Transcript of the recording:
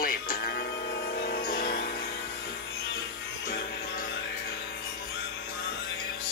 Labor.